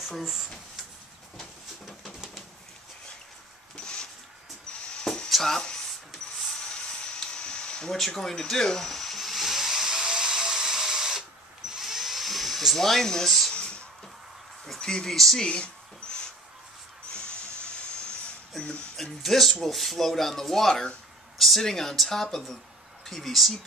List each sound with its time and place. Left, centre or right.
0.0 s speech: centre
1.9 s bird: centre
3.7 s a sound: left
5.3 s speech: centre
6.7 s a sound: left
7.9 s drill: centre
11.7 s dental drill: centre
13.5 s a sound: left
14.8 s speech: centre
15.1 s speech: centre
15.4 s speech: left
18.6 s speech: left
19.2 s speech: centre